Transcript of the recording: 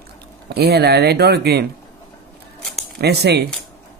ये ହେଲା, रेड और ग्रीन। ऐसे ही।